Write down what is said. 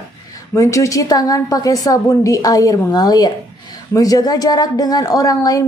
Mencuci tangan pakai sabun di air mengalir. Menjaga jarak dengan orang lain.